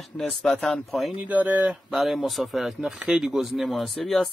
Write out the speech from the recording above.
نسبتاً پایینی داره، برای مسافرت اینا خیلی گزینه مناسبی.